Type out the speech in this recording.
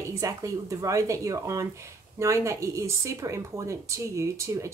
Exactly the road that you're on, knowing that it is super important to you to